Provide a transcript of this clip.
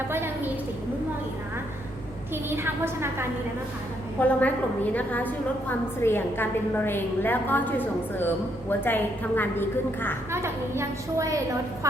แล้วก็ยังมีสีม่วงๆอีกนะ ทีนี้ทางโภชนาการมีอะไรบ้างคะอาจารย์พย ผลไม้กลุ่มนี้นะคะ ช่วยลดความเสี่ยงการเป็นมะเร็ง แล้วก็ช่วยส่งเสริมหัวใจทำงานดีขึ้นค่ะ นอกจากนี้ยังช่วยลดคว